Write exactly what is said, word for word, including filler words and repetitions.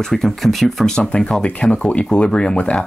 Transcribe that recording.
Which we can compute from something called the chemical equilibrium with